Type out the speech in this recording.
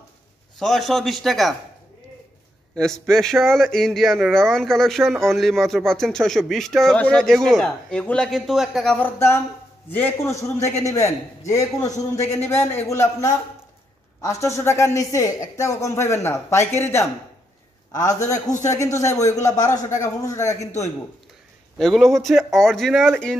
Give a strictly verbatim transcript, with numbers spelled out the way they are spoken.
ছয়শো বিশ টাকা। Special Indian rayon collection only মাত্র পাচ্ছেন ছয়শো বিশ টাকা করে। এগুলো এগুলা কিন্তু একটা কাপড়ের দাম যে কোনো শোরুম থেকে নেবেন, যে কোনো শোরুম থেকে নেবেন, এগুলো আপনার আটশো টাকার নিচে একটা কম পাইবেন না, পাইকারি দাম। আর যারা খুচরা কিন্তু চাইবো এগুলা বারোশো টাকা পনেরোশো টাকা কিন্তু হইব। এগুলো হচ্ছে অরিজিনাল।